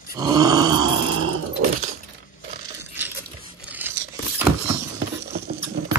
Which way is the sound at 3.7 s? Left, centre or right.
Centre.